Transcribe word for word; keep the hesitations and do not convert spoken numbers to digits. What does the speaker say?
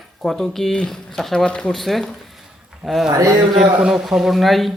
কত কি চাষাবাদ করছে, হ্যাঁ, মালিকের কোনো খবর নাই।